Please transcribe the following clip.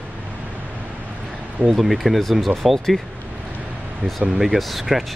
All the mechanisms are faulty. There's some mega scratch